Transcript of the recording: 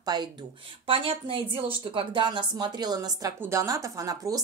Пойду. Понятное дело, что когда она смотрела на строку донатов, она просто